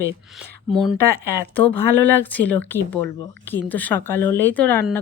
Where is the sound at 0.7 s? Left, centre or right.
Centre.